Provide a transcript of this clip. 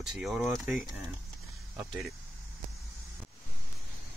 To the auto update and update it.